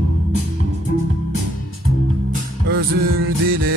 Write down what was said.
Özür dilerim.